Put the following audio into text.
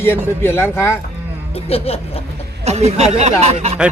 เย็นไปเปลี่ยนร้านค้า เขามีค่าใช้จ่าย ให้